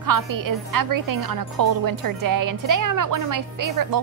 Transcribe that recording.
Coffee is everything on a cold winter day, and today I'm at one of my favorite local